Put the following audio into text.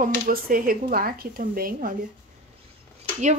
Como você regular aqui também, olha. E eu